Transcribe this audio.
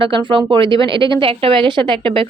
Confirm করে দিবেন। এটা কিন্তু একটা ব্যাগের সাথে একটা ব্যাগ।